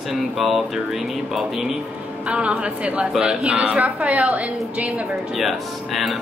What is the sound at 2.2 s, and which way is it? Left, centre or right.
A woman's voice, right.